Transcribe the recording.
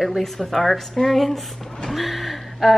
At least with our experience.